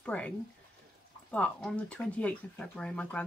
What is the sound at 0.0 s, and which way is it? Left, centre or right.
Speech, centre.